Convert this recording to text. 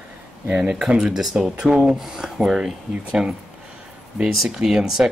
And it comes with this little tool where you can basically in